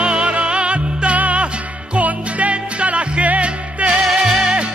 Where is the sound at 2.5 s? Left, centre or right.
Right.